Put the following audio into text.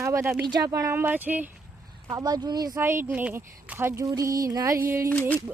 આ બધા બીજા પણ આંબા છે આ બાજુની સાઈડ ને ખજૂરી, નારિયેળી ને.